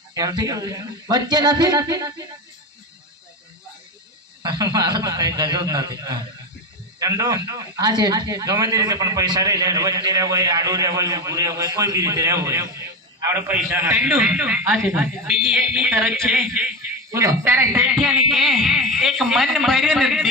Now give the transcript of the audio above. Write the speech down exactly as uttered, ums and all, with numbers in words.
એમ થઈ ગયું. વચ્ચે નથી. મારે તો કઈ ગજો જ નથી. ચંદુ. હા શેઠ. ગમે તે રીતે પણ પૈસા રહી જાય, વચ્ચે રહેવું હોય, આડું રહેવું હોય, ઊભું રહેવું હોય, કોઈ બી રીતે રહેવું હોય, આપણે પૈસા નથી. ચંદુ. હા શેઠ. બીજી એક બી શરત છે. બોલો. તારા શેઠિયાને કે એક મન ભર્યું ને.